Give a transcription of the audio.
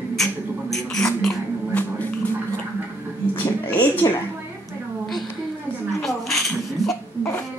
Échala, échala.